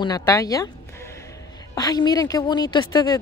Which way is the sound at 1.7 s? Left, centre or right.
Centre.